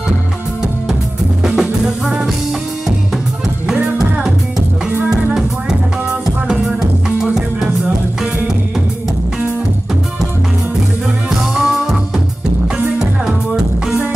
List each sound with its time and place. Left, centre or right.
1.4 s music: centre
3.6 s music: centre
11.2 s music: centre
13.0 s music: centre